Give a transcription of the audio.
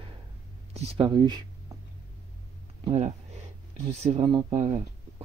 Disparu. Voilà. Je sais vraiment pas.